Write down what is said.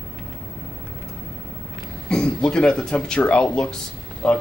Looking at the temperature outlooks.